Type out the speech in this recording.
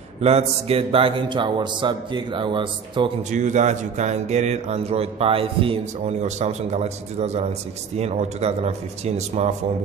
Let's get back into our subject. I was talking to you that you can get it Android Pie themes on your Samsung Galaxy 2016 or 2015 smartphone.